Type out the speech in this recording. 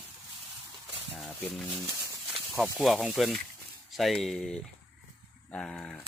เป็นครอบครัวของเพิ่นใส่